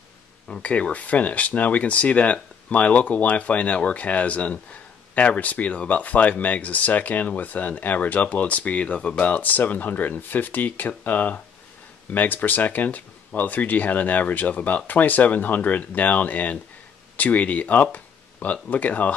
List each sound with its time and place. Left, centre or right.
0.6 s speech: centre